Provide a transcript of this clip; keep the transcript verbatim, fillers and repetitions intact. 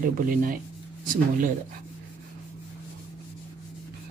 Dia boleh naik semula tak?